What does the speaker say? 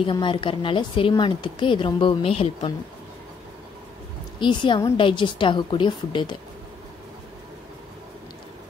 அதிகமாக இருக்கிறதுனால செரிமானத்துக்கு இது ரொம்பவுமே ஹெல்ப் பண்ணும். ஈஸியாகவும் டைஜஸ்ட் ஆகக்கூடிய ஃபுட் இது.